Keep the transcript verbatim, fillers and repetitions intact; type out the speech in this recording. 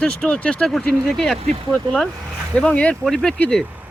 যথেষ্ট চেষ্টা করছি নিজেকে অ্যাক্টিভ করে তোলার এবং এর পরিপ্রেক্ষিতে।